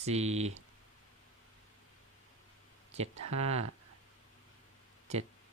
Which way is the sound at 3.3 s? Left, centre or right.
Centre.